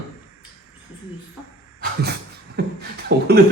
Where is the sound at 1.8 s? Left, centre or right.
Right.